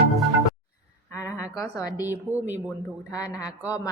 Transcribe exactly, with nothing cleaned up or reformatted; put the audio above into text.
อ่านะคะก็สวัสดีผู้มีบุญทุกท่านนะคะ ก็มา